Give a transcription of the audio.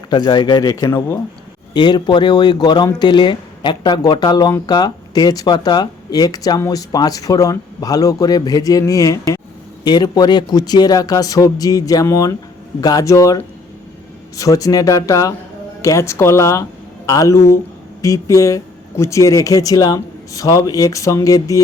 একটা জায়গায় রেখে নেব। এরপরে ওই গরম তেলে একটা গোটা লঙ্কা, তেজপাতা, এক চামচ পাঁচফোড়ন ভালো করে ভেজে নিয়ে এরপরে কুচিয়ে রাখা সবজি যেমন গাজর, সজনে ডাঁটা, কাঁচকলা, আলু, পিঁপে কুচিয়ে রেখেছিলাম, সব একসঙ্গে দিয়ে।